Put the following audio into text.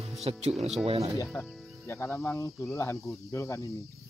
Sejuk enak. Ya, ya karena memang dulu lahan gundul kan ini.